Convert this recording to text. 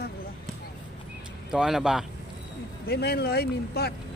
Tuan na ba? Bay main loi mi empat.